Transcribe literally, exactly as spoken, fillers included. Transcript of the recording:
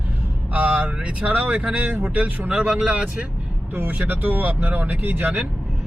আর এছাড়াও এখানে হোটেল সোনার বাংলা আছে, তো সেটা তো আপনারা অনেকেই জানেন।